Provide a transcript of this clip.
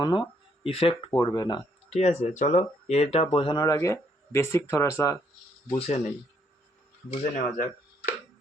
কোনো ইফেক্ট পড়বে না, ঠিক আছে? চলো, এটা বোঝানোর আগে বেসিক থোড়া সা বুঝে নেওয়া যাক।